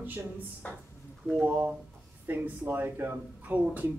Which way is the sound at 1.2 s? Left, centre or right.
Right.